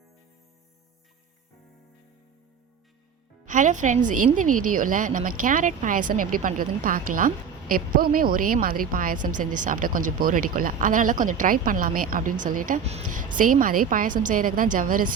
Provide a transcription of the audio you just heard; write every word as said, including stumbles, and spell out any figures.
Hello friends, இந்த வீடியோவில் நம்ம கேரட் பாயசம் எப்படி பண்ணுறதுன்னு பார்க்கலாம். எப்போவுமே ஒரே மாதிரி பாயசம் செஞ்சு சாப்பிட்டா கொஞ்சம் போர் அடிக்கும்ல, அதனால் கொஞ்சம் ட்ரை பண்ணலாமே அப்படின்னு சொல்லிட்டு சேம் அதே பாயசம் செய்கிறதுக்கு தான் ஜவ்வரிசி.